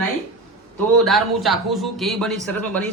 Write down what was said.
નહીં તો દાળ હું ચાખું છું, કેવી બની, સરસ બની.